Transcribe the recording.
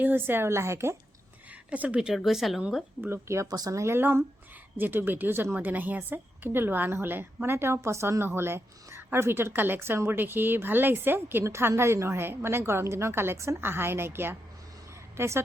হৈছে আৰু লাহেকৈ। তাৰপিছত ভিতৰত গৈ চালোঁগৈ, বোলো কিবা পচন্দ লাগিলে ল'ম, যিহেতু বেটীও জন্মদিন আহি আছে। কিন্তু লোৱা নহ'লে, মানে তেওঁৰ পচন্দ নহ'লে। আৰু ভিতৰত কালেকশ্যনবোৰ দেখি ভাল লাগিছে, কিন্তু ঠাণ্ডা দিনৰহে, মানে গৰম দিনৰ কালেকশ্যন অহাই নাইকিয়া। তাৰপিছত।